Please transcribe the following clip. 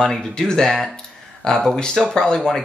Money to do that, but we still probably want to